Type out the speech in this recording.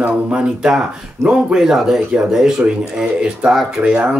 Umanità, non quella che adesso sta creando.